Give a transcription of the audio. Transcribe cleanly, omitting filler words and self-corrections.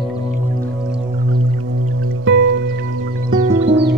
(no speech)